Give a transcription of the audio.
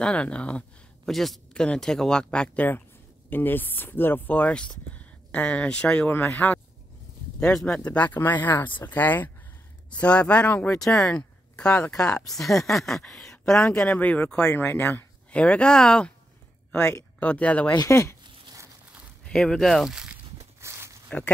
I don't know. We're just going to take a walk back there in this little forest and show you where my house. There's the back of my house, okay? So if I don't return, call the cops. But I'm going to be recording right now. Here we go. Wait, go the other way. Here we go. Okay.